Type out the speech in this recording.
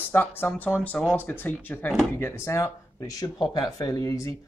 Stuck sometimes, so ask a teacher to help you get this out, but it should pop out fairly easy.